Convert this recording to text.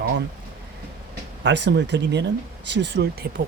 말씀을 드리면은 실수를 대폭